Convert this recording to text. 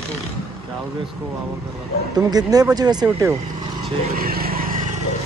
क्या हो गया इसको? वावा कर रहा था. तुम कितने बजे वैसे उठे हो? 6 बजे.